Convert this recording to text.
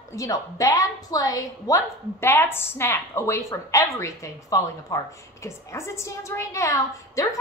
You know, bad play, one bad snap away from everything falling apart. Because as it stands right now, they're